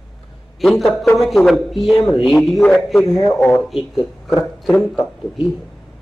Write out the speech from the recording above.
इन तत्वों में केवल PM radio active है और एक कृत्रिम तत्व भी है।